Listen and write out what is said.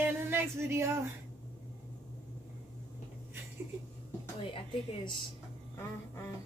In the next video. Wait, I think it's.